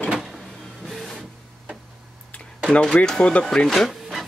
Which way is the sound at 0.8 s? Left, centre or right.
Centre.